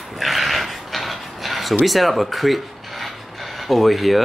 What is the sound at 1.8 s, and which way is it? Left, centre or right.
Speech, centre.